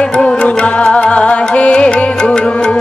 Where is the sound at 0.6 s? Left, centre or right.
Left.